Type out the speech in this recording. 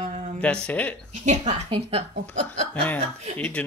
That's it? Yeah, I know. Man, you do